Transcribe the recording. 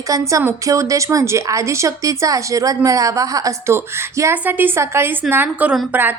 भाविकांचा मुख्य उद्देश म्हणजे आदिशक्तीचा आशीर्वाद मिळावा हा असतो. यासाठी सकाळी स्नान करून.